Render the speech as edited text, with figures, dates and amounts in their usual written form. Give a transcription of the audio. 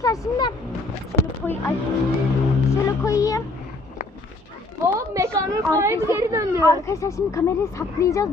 Şimdi şöyle koy, ay, şöyle koyayım. Hop, mekanın sahibi geri döndü. Arkadaşlar, şimdi kamerayı saklayacağız.